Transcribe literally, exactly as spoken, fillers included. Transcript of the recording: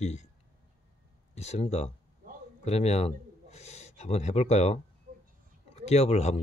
있습니다. 그러면 한번 해볼까요? 기압을 한번.